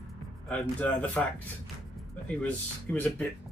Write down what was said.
And the fact that he was a bit